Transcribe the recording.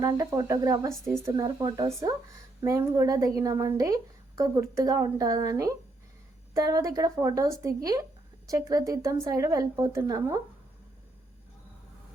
అంటే ఫోటోగ్రాఫర్స్ తీస్తున్నారు ఫొటోస్. మేము కూడా దిగినామండి, ఒక గుర్తుగా ఉంటుందని. తర్వాత ఇక్కడ ఫొటోస్ దిగి చక్రతీర్థం సైడ్ వెళ్ళిపోతున్నాము.